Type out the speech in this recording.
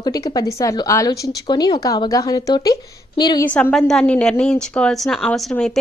1కి 10 సార్లు ఆలోచించుకొని ఒక అవగాహనతోటి మీరు ఈ సంబంధాన్ని నిర్ణయించుకోవాల్సిన అవసరం అయితే.